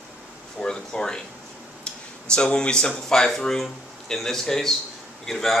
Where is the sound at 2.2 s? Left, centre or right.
Centre.